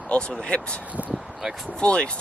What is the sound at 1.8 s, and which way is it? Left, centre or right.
Speech, left.